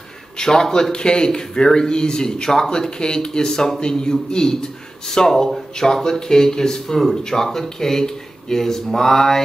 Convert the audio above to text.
Chocolate cake, very easy. Chocolate cake is something you eat, so chocolate cake is food. Chocolate cake is my